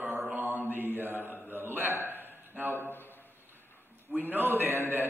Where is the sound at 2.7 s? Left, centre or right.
Left.